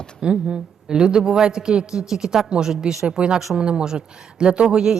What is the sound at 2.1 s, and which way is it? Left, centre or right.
A man's voice, centre.